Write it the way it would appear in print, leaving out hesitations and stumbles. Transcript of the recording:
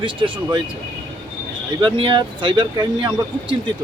Police station হয়েছে। Cyber crime নিয়ে আমরা খুব চিন্তিত।